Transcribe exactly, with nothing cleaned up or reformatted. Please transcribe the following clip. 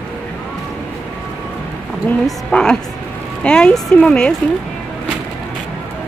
Arruma um espaço. É aí em cima mesmo, né?